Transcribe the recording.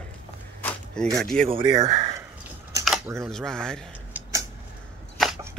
And you got Diego over there working on his ride.